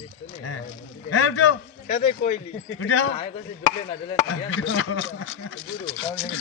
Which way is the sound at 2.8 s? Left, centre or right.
Left.